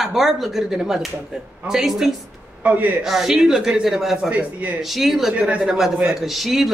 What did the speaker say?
Barb look gooder than a motherfucker. Tasty. Oh yeah, all right, she look gooder than a motherfucker. Tasty, yeah. She look gooder than a motherfucker. She